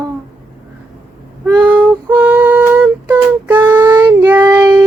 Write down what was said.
เราความต้องการใหญ่